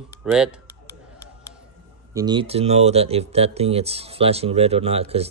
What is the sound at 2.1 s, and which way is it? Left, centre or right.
Speech, centre.